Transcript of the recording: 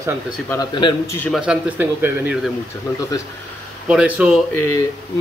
Antes, y para tener muchísimas antes tengo que venir de muchas, ¿no? Entonces, por eso.